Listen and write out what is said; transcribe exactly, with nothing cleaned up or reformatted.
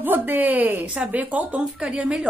Poder saber qual tom ficaria melhor.